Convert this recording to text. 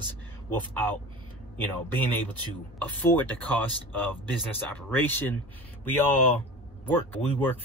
Without, you know, being able to afford the cost of business operation. We all work. We work.